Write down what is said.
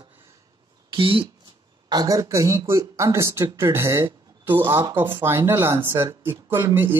कि अगर कहीं कोई अनरिस्ट्रिक्टेड है तो आपका final answer equal में।